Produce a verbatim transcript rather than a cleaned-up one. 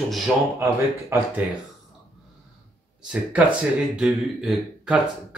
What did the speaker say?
Jambes avec haltères. C'est quatre séries de quatre.